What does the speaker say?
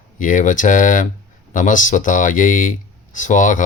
ஏவச்ச நமஸ்வதாயை ஸ்வாகா.